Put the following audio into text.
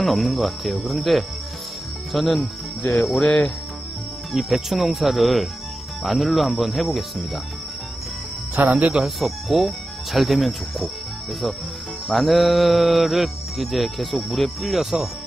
없는 것 같아요. 그런데 저는 이제 올해 이 배추 농사를 마늘로 한번 해보겠습니다. 잘 안 돼도 할 수 없고 잘 되면 좋고, 그래서 마늘을 이제 계속 물에 불려서.